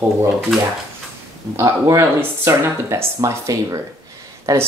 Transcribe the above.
Whole world, yeah. Or at least, sorry, not the best, my favorite. That is.